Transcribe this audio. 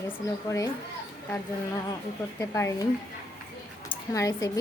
গেছিলো পরে, তার জন্য করতে পারিনি। মারা গেছে।